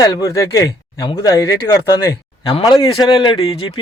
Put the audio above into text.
നിലമ്പൂരത്തേക്കേ നമുക്ക് ധൈര്യമായിട്ട് കടത്താന്നേ. നമ്മളെ കീശയിലല്ലേ DGP.